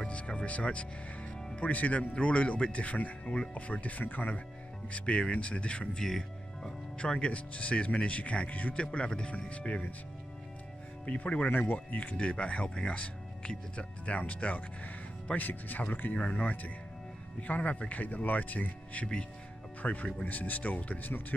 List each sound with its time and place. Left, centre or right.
0.0 s music: left
1.6 s speech: left
4.9 s speech: left
5.9 s music: centre
7.0 s speech: left
11.1 s speech: left
11.5 s speech: left
11.9 s speech: left
15.3 s speech: left